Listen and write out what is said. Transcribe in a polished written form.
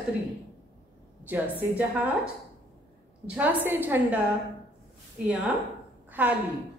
छतरी, ज से जहाज, झ से झंडा, य खाली।